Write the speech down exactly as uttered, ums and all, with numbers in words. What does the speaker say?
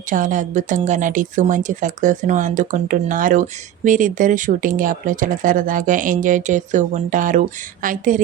చాలా అద్భుతంగా నటిస్తూ మంచి సక్సెస్ను అందుకుంటున్నారు. వీరిద్దరు షూటింగ్ యాప్లో చాలా సరదాగా ఎంజాయ్ చేస్తూ ఉంటారు. అయితే.